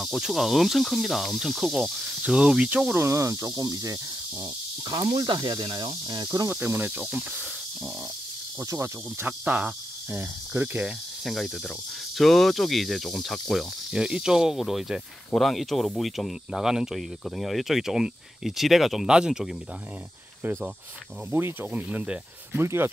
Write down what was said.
고추가 엄청 큽니다. 엄청 크고 저 위쪽으로는 조금 이제 가물다 해야 되나요? 예, 그런 것 때문에 조금 고추가 조금 작다. 예, 그렇게 생각이 들더라고요. 저쪽이 이제 조금 작고요. 예, 이쪽으로 이제 고랑 이쪽으로 물이 좀 나가는 쪽이 있거든요. 이쪽이 조금 이 지대가 좀 낮은 쪽입니다. 예, 그래서 물이 조금 있는데 물기가.